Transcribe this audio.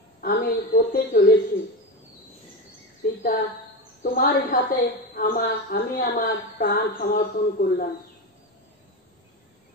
আমি করতে চলেছি। পিতা, তোমারই হাতে আমি আমার প্রাণ সমর্পণ করলাম।